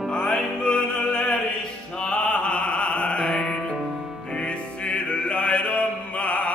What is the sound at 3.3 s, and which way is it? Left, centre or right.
Music, centre.